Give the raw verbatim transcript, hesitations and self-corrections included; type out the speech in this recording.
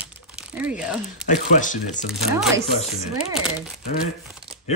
There we go. I question it sometimes. No, I, I question swear. It. All right.